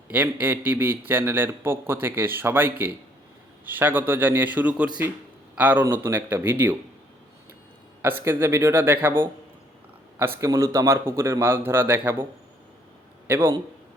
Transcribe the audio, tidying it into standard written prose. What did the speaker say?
MATV চ্যানেলের পক্ষ থেকে সবাইকে স্বাগত জানিয়ে শুরু করছি আরও নতুন একটা ভিডিও। আজকের যে ভিডিওটা দেখাবো, আজকে মূলত আমার পুকুরের মাছ ধরা দেখাবো এবং